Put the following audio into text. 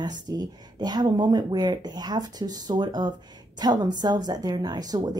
Nasty. They have a moment where they have to sort of tell themselves that they're nice. So what